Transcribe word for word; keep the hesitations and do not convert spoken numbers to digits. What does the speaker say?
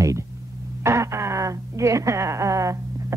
Uh, yeah. Uh.